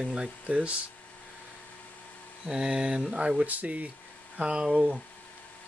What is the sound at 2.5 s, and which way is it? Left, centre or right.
Speech, centre.